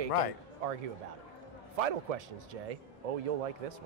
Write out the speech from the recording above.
And argue about it. Final questions, Jay. Oh, you'll like this one.